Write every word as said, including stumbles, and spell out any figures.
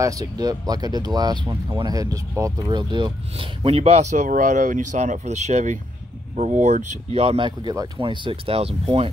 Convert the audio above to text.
Plastic dip like I did the last one. I went ahead and just bought the real deal. When you buy a Silverado and you sign up for the Chevy rewards, you automatically get like twenty-six thousand points.